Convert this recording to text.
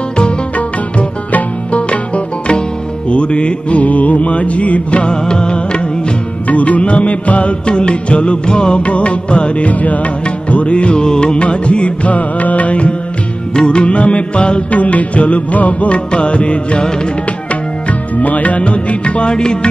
ওরে ও মাঝি ভাই, গুরু নামে পাল তুলে চল ভব পারে যায়। ওরে ও মাঝি ভাই, গুরু নামে পাল তুলে চল ভব পারে যায়। মায়া নদী পাড়ি।